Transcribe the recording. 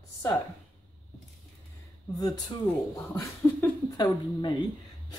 So, the tool, that would be me.